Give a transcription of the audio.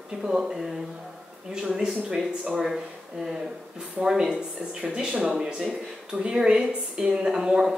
People usually listen to it or perform it as traditional music, to hear it in a more